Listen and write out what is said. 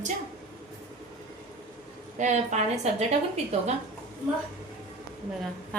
काय पाण्यात सब्जा टाकून पितो का? मग. बघा.